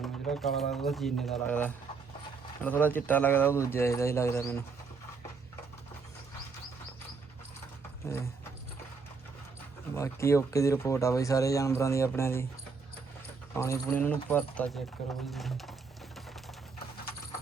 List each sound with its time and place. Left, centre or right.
0.0 s speech: centre
9.9 s speech: centre
13.6 s speech: centre